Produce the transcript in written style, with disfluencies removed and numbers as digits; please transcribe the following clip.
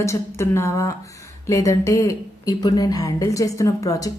చెప్తున్నావా, లేదంటే ఇప్పుడు నేను హ్యాండిల్ చేస్తున్న ప్రాజెక్ట్?